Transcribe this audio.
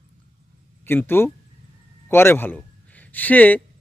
কিন্তু করে ভালো। সে।